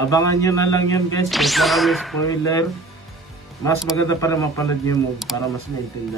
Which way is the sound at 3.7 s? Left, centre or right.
Centre.